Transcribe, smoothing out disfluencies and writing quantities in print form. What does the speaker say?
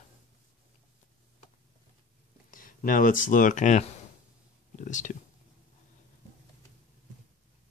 Now let's look, do this too.